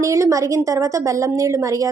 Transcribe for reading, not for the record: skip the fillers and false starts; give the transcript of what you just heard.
నీళ్లు మరిగిన తర్వాత బెల్లం నీళ్లు మరిగాక.